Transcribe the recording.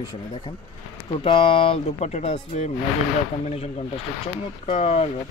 দেখেন টোটাল দুপাট্টাটা আসবে magenta combination কন্ট্রাস্টে চমৎকার।